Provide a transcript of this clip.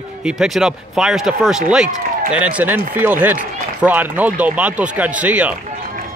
He picks it up, fires to first late, and it's an infield hit for Arnoldo Matos Garcia.